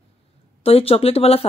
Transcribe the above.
तो ये चॉकलेट वाला।